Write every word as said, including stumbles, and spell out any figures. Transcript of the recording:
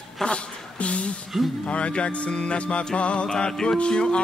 All right, Jackson, that's my fault. I put you on.